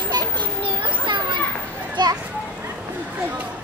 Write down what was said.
Said he knew someone just.